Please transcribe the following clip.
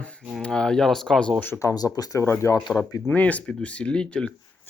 Я розказував, що там запустив радіатора під низ, під усилитель.